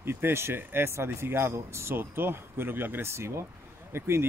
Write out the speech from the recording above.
Il pesce è stratificato sotto, quello più aggressivo, e quindi